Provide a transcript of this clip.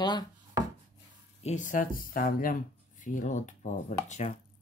I sad stavljam filo od povrća.